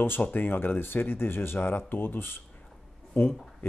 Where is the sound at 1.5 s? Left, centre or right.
Left.